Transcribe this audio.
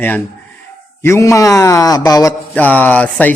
Ayan. Yung mga bawat size.